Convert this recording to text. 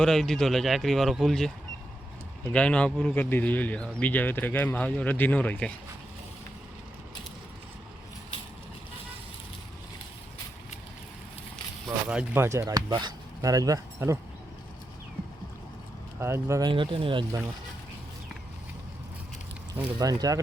ભરાવી દીધો એટલે ચાકરી વાળો ફૂલ છે. ગાયનું આ પૂરું કરી દીધું, જોઈ લ્યો. બીજા વેતરે ગાયમાં આવજો, રધી ન રહી કાંઈ. રાજભા છે, રાજભા. ના રાજભા, હાલો. રાજભા કાંઈ ઘટે નહીં રાજભામાં, કેમ કે ભાઈને ચાકરી.